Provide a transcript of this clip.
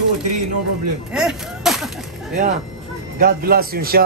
2, 3, no problem. Yeah. God bless you, inshallah.